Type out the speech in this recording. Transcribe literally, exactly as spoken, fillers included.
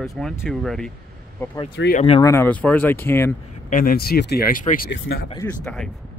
Parts one, two ready. But part three, I'm gonna run out as far as I can and then see if the ice breaks. If not, I just dive.